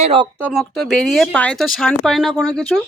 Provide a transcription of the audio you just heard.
রক্ত মক্ত বেরিয়ে পায়ে তো শান পায় না কোনো কিছু।